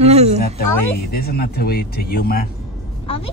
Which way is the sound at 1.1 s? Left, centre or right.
Left.